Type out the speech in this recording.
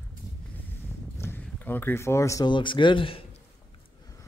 Concrete floor still looks good.